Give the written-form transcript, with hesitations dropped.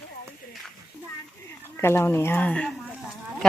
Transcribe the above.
Kalau ni ha.